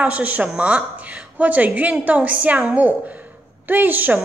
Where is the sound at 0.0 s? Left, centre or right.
Right.